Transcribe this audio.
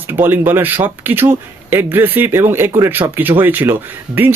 Bowling বলেন, সব কিছু এগ্রেসিভ এবং একুরেট সব কিছু হয়েছিল। দিন।